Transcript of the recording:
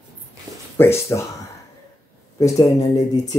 Questo è nell'edizione.